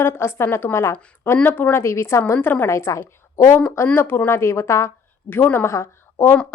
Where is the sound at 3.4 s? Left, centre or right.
Left.